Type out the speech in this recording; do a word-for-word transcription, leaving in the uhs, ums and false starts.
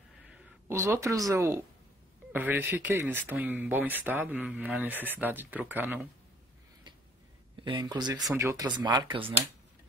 Os outros eu, eu verifiquei, eles estão em bom estado, não há necessidade de trocar não. É, inclusive são de outras marcas, né?